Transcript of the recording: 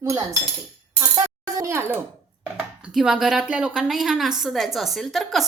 मुलांसाठी. आता जर आलं किंवा घरातल्या लोकांनाही हा नाश्ता द्यायचा असेल तर कसं?